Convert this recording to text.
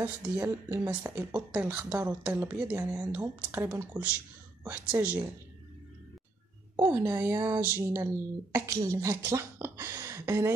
ديال المسائل، والطين الخضر والطين الأبيض، يعني عندهم تقريبا كلشي وحتى جيل. وهنايا جينا الأكل الماكلة. هنايا.